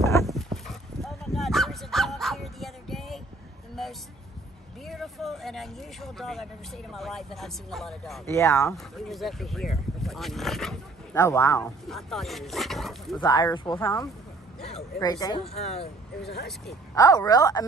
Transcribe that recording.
Oh my God, there was a dog here the other day, the most beautiful and unusual dog I've ever seen in my life, and I've seen a lot of dogs. Yeah. He was up here on me. Oh, wow. I thought he was... Was the Irish Wolfhound? No. Great Dane? It was a husky. Oh, really?